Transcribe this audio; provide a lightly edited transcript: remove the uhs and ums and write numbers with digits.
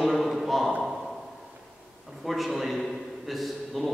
With the palm. Unfortunately, this little